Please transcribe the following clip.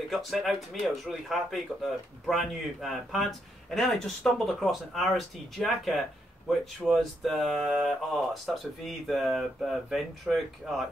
It got sent out to me. I was really happy. Got the brand new pants, and then I just stumbled across an RST jacket, which was the, it starts with V, the Ventric.